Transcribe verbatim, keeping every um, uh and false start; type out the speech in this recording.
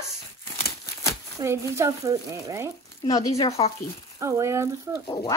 Wait, these are Fortnite, right? No, these are hockey. Oh, where are the foot? Oh, wow.